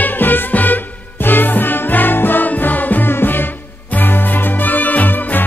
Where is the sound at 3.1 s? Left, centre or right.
Left.